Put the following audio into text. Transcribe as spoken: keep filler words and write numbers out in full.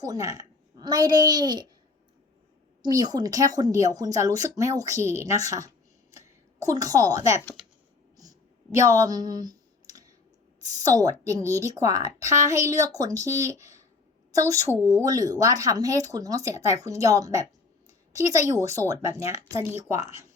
คุณอะไม่ได้ มีคุณแค่คนเดียว คุณจะรู้สึกไม่โอเคนะคะ คุณขอแบบ ยอม โสดอย่างนี้ดีกว่า ถ้าให้เลือกคนที่ เจ้าชู้หรือว่าทำให้คุณต้องเสียใจคุณยอมแบบ ที่จะอยู่โสดแบบเนี้ยจะดีกว่า